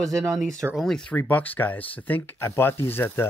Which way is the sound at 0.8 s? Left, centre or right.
Centre.